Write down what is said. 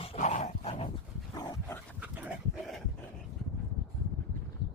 (no speech)